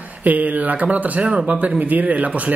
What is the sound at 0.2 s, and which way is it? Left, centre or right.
Speech, right.